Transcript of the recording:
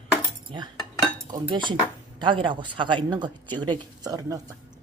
야, 꽁대신 닭이라고 사과 있는 거 찌그레기 썰어 넣었어.